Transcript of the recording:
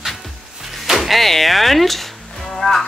And... Rock.